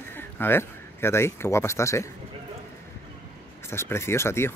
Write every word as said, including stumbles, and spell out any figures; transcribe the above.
A ver, quédate ahí, qué guapa estás, ¿eh? Estás preciosa, tío.